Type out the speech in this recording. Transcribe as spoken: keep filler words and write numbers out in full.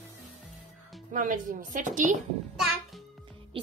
Mamy dwie miseczki. Tak. I